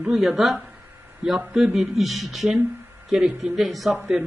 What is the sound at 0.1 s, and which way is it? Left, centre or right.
Speech, centre.